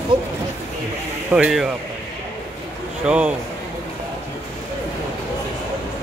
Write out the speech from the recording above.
Foi eu, rapaz. Show.